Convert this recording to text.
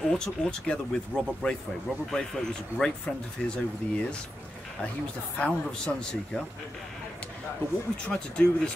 All together with Robert Braithwaite. Robert Braithwaite was a great friend of his over the years. He was the founder of Sunseeker. But what we tried to do with this